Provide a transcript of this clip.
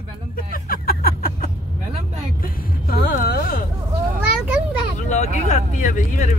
Welcome back. हाँ, welcome back. Vlogging आती है भाई मेरे।